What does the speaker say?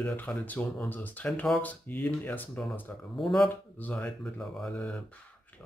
Der Tradition unseres Trend Talks, jeden ersten Donnerstag im Monat, seit mittlerweile, ich